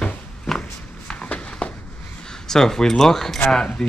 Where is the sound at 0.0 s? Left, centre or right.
Centre.